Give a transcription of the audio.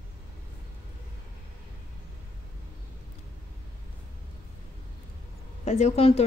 Fazer o contorno.